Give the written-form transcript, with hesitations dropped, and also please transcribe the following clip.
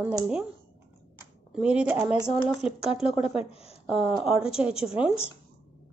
ఉందండి. మీరు ఇది అమెజాన్లో, ఫ్లిప్కార్ట్లో కూడా ఆర్డర్ చేయొచ్చు ఫ్రెండ్స్.